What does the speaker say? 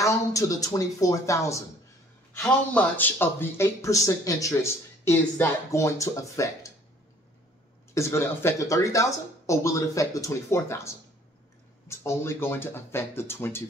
Down to the 24,000. How much of the 8% interest is that going to affect? Is it going to affect the 30,000 or will it affect the 24,000? It's only going to affect the 24.